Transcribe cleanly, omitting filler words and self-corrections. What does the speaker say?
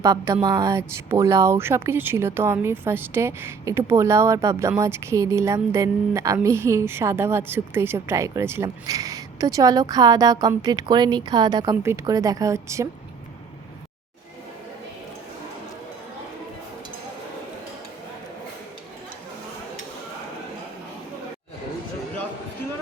পাবদা মাছ, পোলাও সব কিছু ছিল। তো আমি ফার্স্টে একটু পোলাও আর পাবদা মাছ খেয়ে নিলাম, দেন আমি সাদা ভাত শুক্তো এইসব ট্রাই করেছিলাম। তো চলো খাওয়া দাওয়া কমপ্লিট করে নিই, খাওয়া দাওয়া কমপ্লিট করে দেখা হচ্ছে।